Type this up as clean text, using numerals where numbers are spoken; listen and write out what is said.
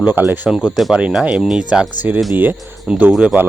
Collection করতে পারি না, এমনি চাক ছেড়ে দিয়ে দৌড়ে পালা।